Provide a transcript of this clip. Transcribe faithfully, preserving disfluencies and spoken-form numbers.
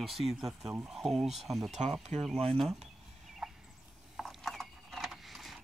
You'll see that the holes on the top here line up.